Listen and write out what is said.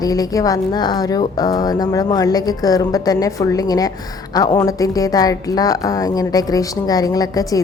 ലേക്ക് വന്ന് ആ ഒരു നമ്മൾ മുകളിലേക്ക് കയറുമ്പോൾ തന്നെ ഫുള്ളിങ്ങനെ ആ ഓണത്തിന്റേതായിട്ടുള്ള ഇങ്ങനെ ഡെക്കറേഷനും കാര്യങ്ങളൊക്കെ.